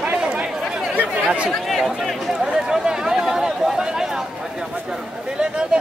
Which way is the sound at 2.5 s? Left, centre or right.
Centre.